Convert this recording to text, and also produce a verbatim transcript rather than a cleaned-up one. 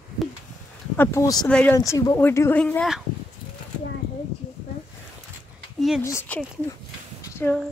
I pause so they don't see what we're doing now. Yeah, I heard you first. Yeah, just checking. So.